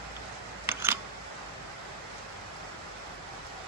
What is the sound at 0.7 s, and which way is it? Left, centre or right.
Camera, centre.